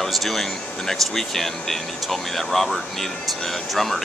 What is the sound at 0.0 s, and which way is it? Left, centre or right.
Speech, centre.